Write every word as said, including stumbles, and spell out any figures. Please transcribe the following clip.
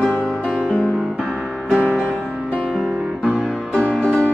(no speech)